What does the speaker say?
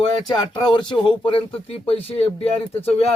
वयाचे 18 वर्ष होऊपर्यंत ती पैसे FD आणि त्याचं व्याज.